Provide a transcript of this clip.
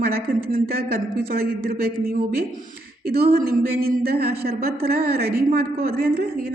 ಮಾಡಾಕಂತೀನಿ ಅಂತೇಳಿ ಕನ್ಫ್ಯೂಸ್ ಒಳಗೆ ಇದ್ದಿರ್ಬೇಕು ನೀವು ಭೀ. ಇದು ನಿಂಬೆಹಣ್ಣಿಂದ ಶರ್ಬತ್ ಥರ ರೆಡಿ ಮಾಡ್ಕೋದ್ರಿ ಅಂದ್ರೆ.